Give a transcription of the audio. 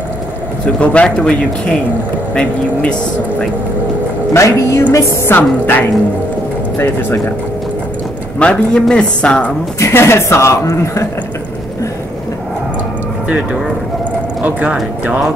So go back to where you came. Maybe you missed something. Maybe you missed something. Say it just like that. Maybe you missed something. Something. Is there a door? Oh god, a dog.